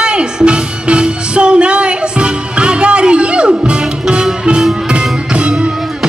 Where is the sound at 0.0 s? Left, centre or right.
Right.